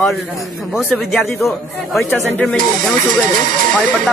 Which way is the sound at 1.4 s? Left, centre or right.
Centre.